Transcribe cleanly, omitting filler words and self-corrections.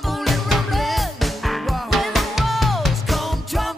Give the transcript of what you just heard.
Rumbling, rumbling, when the walls come tumbling.